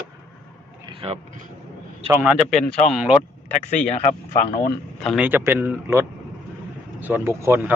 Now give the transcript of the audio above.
ครับ ช่องนั้นจะเป็นช่องรถแท็กซี่นะครับ ฝั่งโน้นทางนี้จะเป็นรถ ส่วนบุคคลครับ